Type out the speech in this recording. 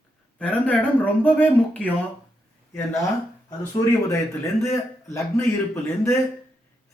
பிறந்த இடம் ரொம்பவே முக்கியம். ஏன்னா அது சூரிய உதயத்திலேருந்து லக்ன இருப்புலேருந்து.